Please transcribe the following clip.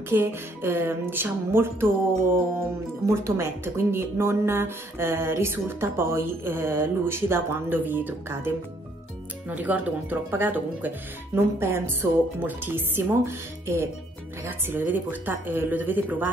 Anche diciamo molto molto matte, quindi non risulta poi lucida quando vi truccate. Non ricordo quanto l'ho pagato, comunque non penso moltissimo. E ragazzi, lo dovete provare.